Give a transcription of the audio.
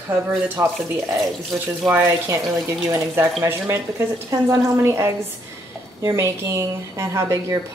Cover the tops of the eggs, which is why I can't really give you an exact measurement because it depends on how many eggs you're making and how big your